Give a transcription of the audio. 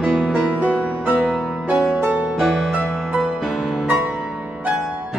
(no speech)